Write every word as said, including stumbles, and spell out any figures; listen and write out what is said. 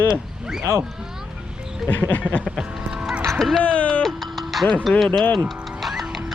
เอา ฮัลโหล เดินซื้อเดิน。